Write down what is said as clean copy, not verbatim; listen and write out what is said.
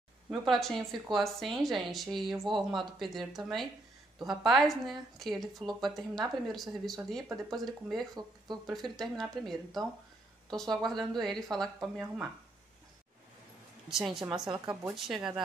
Meu pratinho ficou assim, gente, e eu vou arrumar do pedreiro também, do rapaz, né? Que ele falou que vai terminar primeiro o serviço ali, pra depois ele comer. Falou que eu prefiro terminar primeiro. Então, tô só aguardando ele falar pra me arrumar. Gente, a Marcela acabou de chegar da